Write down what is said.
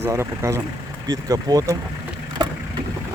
Зараз покажемо під капотом.